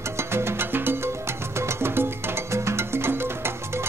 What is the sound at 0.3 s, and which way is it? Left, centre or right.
Music, right.